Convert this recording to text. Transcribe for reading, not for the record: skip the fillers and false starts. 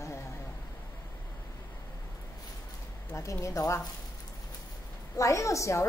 係啊，係啊。嗱，見唔見到啊？嗱，呢個時候。